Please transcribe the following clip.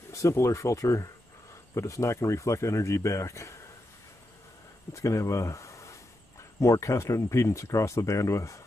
Simpler filter, but it's not going to reflect energy back. It's going to have a more constant impedance across the bandwidth.